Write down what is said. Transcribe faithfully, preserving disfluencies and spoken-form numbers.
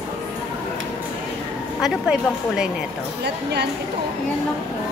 Ano pa ibang kulay nito? Flat niyan. Ito. Yan lang po.